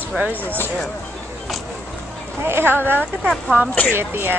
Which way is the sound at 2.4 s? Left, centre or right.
Right.